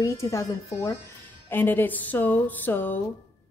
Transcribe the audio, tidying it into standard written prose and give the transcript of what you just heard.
2004, and it is so, so